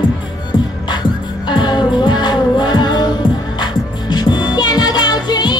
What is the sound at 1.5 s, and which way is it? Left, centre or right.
Music, left.